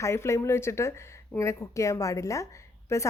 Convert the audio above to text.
High ഫ്ലെയിമിൽ വെച്ചിട്ട് ഇങ്ങനെ കുക്ക് ചെയ്യാൻ പാടില്ല. ഇപ്പോൾ.